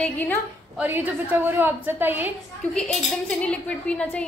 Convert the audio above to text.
ना, और ये जो बचा हुआ रूह अफ़ज़ा था ये, क्योंकि एकदम से नहीं लिक्विड पीना चाहिए।